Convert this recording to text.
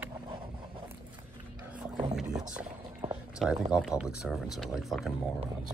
Fucking idiots. So I think all public servants are like fucking morons.